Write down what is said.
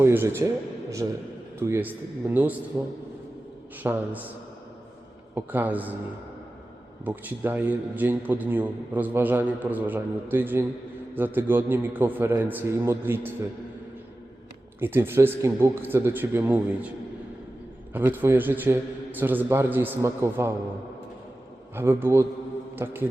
Twoje życie, że tu jest mnóstwo szans, okazji. Bóg Ci daje dzień po dniu, rozważanie po rozważaniu, tydzień za tygodniem i konferencje, i modlitwy. I tym wszystkim Bóg chce do Ciebie mówić, aby Twoje życie coraz bardziej smakowało, aby było takie.